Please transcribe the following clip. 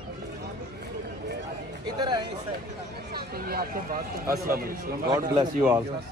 इधर आए। अस्सलाम वालेकुम। God bless you all.